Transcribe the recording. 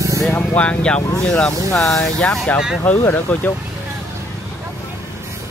Đi tham quan vòng cũng như là muốn giáp chợ Phú Thứ rồi đó cô chú.